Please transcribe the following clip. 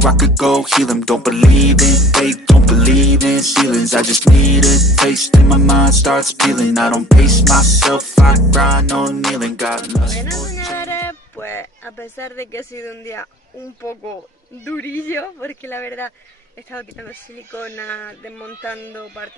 I could go heal 'em. Don't believe in fate, don't believe in ceilings. I just need a taste and my mind starts peeling. I don't pace myself, I grind on kneeling. Got lust. Bueno, soñadores, pues a pesar de que ha sido un día un poco durillo, porque la verdad he estado quitando silicona, desmontando partes.